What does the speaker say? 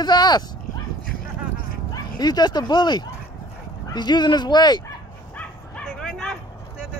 His ass. He's just a bully. He's using his weight.